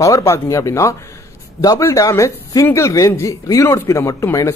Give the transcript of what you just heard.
Power பாத்தீங்க அப்படின்னா double damage, single range, reload ஸ்பீடை மட்டும் மைனஸ்.